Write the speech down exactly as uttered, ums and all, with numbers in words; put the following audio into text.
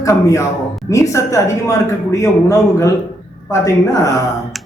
கம்மியாகும். நீர் சத்து அதிகமாக இருக்கக்கூடிய உணவுகள் பார்த்தீங்கன்னா.